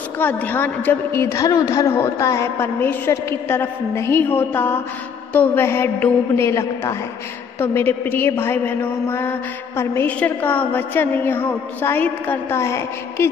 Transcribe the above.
उसका ध्यान जब इधर उधर होता है, परमेश्वर की तरफ नहीं होता, तो वह डूबने लगता है। तो मेरे प्रिय भाई बहनों, हमारा परमेश्वर का वचन यहाँ उत्साहित करता है कि।